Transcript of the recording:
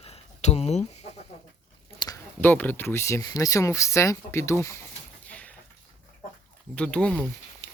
Тому, добре, друзі, на цьому все. Піду додому.